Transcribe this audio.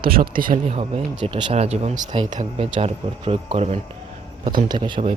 শক্তিশালী হবে যেটা সারা জীবন স্থায়ী থাকবে, যার উপর প্রয়োগ করবেন। প্রথম থেকে সবাই।